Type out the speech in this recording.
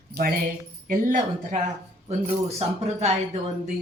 ಬಳೆ ಎಲ್ಲ ಒಂಥರ ಒಂದು ಸಂಪ್ರದಾಯದ ಒಂದು.